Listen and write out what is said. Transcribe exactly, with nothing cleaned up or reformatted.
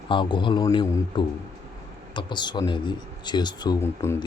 ఆ గుహలోనే ఉంటూ తపస్సు అనేది చేస్తూ ఉంటుంది.